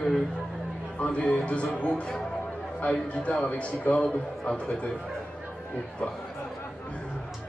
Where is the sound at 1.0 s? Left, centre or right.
Left.